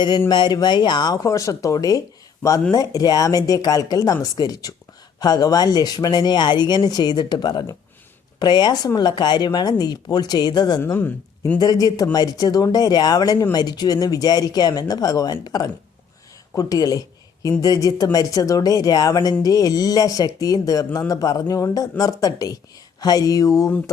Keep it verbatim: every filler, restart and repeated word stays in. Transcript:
വാനരന്മാരുമായി ആഘോഷത്തോടെ വന്ന് രാമന്റെ കാൽക്കൽ നമസ്കരിച്ചു. ഭഗവാൻ ലക്ഷ്മണനെ ആലിംഗനം ചെയ്തിട്ട് പറഞ്ഞു, പ്രയാസമുള്ള കാര്യമാണ് നീ ഇപ്പോൾ ചെയ്തതെന്നും ഇന്ദ്രജിത്ത് മരിച്ചതുകൊണ്ട് രാവണനും മരിച്ചു എന്ന് വിചാരിക്കാമെന്ന് ഭഗവാൻ പറഞ്ഞു. കുട്ടികളെ, ഇന്ദ്രജിത്ത് മരിച്ചതോടെ രാവണന്റെ എല്ലാ ശക്തിയും തീർന്നെന്ന് പറഞ്ഞുകൊണ്ട് നിർത്തട്ടെ. ഹരി ഓം.